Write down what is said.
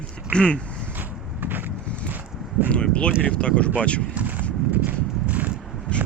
Ну і блогерів також бачив.